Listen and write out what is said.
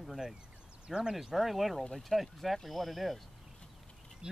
Grenade. German is very literal. They tell you exactly what it is.